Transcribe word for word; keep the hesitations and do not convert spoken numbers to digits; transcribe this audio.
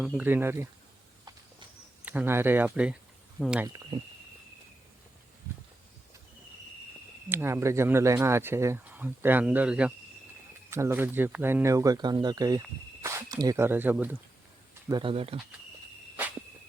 Greenery. અને આ રહી આપણી નાઇટ ક્વીન. આપણે જેમને લઈને આવ્યા છે તે અંદર છે. એ લોકો જીપ લાઈન ને એવું કંઈક અંદર કંઈ એ કરે છે બધું બેઠા બેઠા.